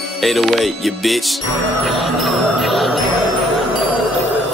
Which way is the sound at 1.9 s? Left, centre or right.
Centre.